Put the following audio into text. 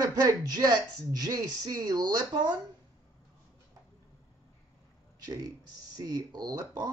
Winnipeg Jets, JC Lipon. JC Lipon.